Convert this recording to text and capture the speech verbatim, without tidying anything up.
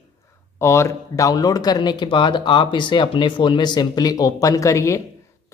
और डाउनलोड करने के बाद आप इसे अपने फ़ोन में सिंपली ओपन करिए।